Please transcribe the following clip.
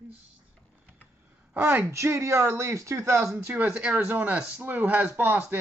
All right, JDR Leafs 2002 has Arizona. Slew has Boston.